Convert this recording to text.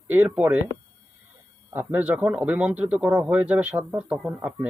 এরপরে আপনার যখন অভিমন্ত্রিত করা হয়ে যাবে 7 বার, তখন আপনি